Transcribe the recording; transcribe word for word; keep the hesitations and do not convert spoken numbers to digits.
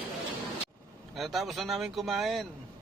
Natapos na namin kumain.